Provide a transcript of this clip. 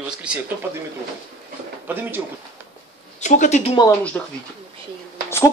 Воскресенье. Кто поднимет руку? Поднимите руку. Сколько ты думала о нуждах Вики? Вообще не думала. Сколько?